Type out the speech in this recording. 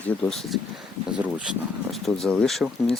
Досить зручно. Ось тут залишив місце.